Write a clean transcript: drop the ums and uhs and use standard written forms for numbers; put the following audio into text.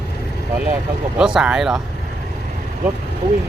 ตอนแรกเขาก็บอก รถสายเหรอ รถเขาวิ่ง